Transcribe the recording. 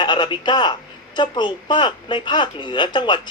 อาราบิก้าจะปลูกมากในภาคเหนือจังหวัด